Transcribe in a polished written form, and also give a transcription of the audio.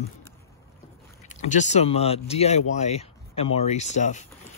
Just some DIY MRE stuff.